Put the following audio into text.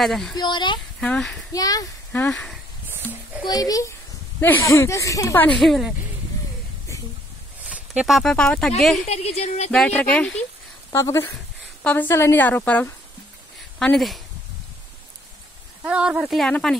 Pure है। हाँ। यहाँ हाँ। कोई भी पानी मिले। ये पापा थक गए बैठ रखे। पापा से चला नहीं जा रहा ऊपर, अब पानी दे। अरे और भर के ले आना पानी।